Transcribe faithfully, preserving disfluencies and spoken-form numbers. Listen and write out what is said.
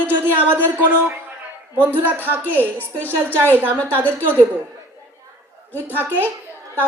যদি আমাদের কোনো বন্ধুরা থাকে স্পেশাল চাইল্ড, আমরা তাদেরকেও দেব যদি থাকে।